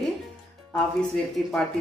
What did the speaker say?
Office వేర్కి, party.